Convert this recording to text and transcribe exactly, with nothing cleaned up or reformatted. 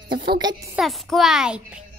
Don't forget to subscribe.